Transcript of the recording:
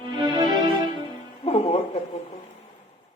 Ma morta, Cocò.